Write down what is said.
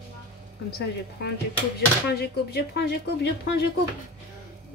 Comme ça, je prends, je coupe, je prends, je coupe, je prends, je coupe, je prends, je coupe.